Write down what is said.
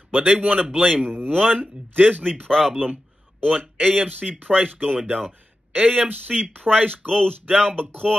But they want to blame one Disney problem on AMC price going down. AMC price goes down because